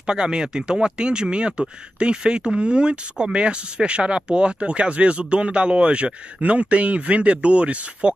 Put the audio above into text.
Pagamento. Então o atendimento tem feito muitos comércios fechar a porta, porque às vezes o dono da loja não tem vendedores focados.